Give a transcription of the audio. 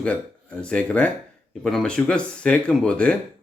Sugar அது சேர்க்குறேன். இப்போ நம்ம சுகர் சேர்க்கும்போது